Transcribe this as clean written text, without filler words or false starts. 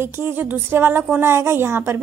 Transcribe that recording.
देखिए जो दूसरे वाला कोना आएगा यहाँ पर।